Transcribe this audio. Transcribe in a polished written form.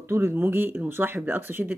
الطول الموجي المصاحب لأقصى شدة.